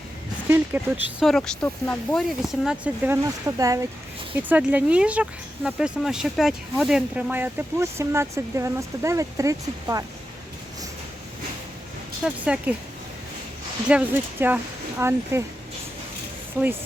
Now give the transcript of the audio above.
Скільки тут? 40 штук в наборі, 18,99. І це для ніжок. Написано, що 5 годин тримає тепло, 17,99, 30 пар. Це всякі для взуття антислизькі.